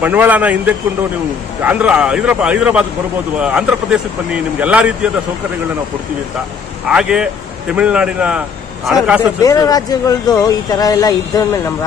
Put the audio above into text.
ಬಂಡವಾಳನ ಹಿಂದೆಕ್ಕೊಂಡು ನೀವು ಹೈದರಾಬಾದ್ ಬರ್ಬೋದು, ಆಂಧ್ರ ಪ್ರದೇಶಕ್ಕೆ ಬನ್ನಿ, ನಿಮ್ಗೆ ಎಲ್ಲಾ ರೀತಿಯಾದ ಸೌಕರ್ಯಗಳನ್ನ ನಾವು ಕೊಡ್ತೀವಿ ಅಂತ. ಹಾಗೆ ತಮಿಳುನಾಡಿನ ಹಣಕಾಸು ಬೇರೆ ರಾಜ್ಯಗಳದ್ದು ಈ ತರ ಎಲ್ಲ ಇದ್ದ ಮೇಲೆ ನಮ್ಮ.